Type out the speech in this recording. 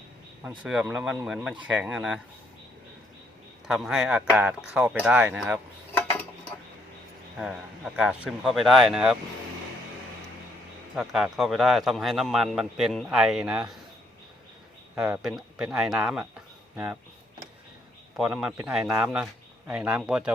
มันเสื่อมแล้วมันเหมือนมันแข็งอะนะ ทำให้อากาศเข้าไปได้นะครับ อากาศซึมเข้าไปได้นะครับ อากาศเข้าไปได้ทำให้น้ำมันมันเป็นไอนะ เป็นไอน้ำอะนะครับ พอน้ำมันเป็นไอน้ำนะไอน้ำก็จะ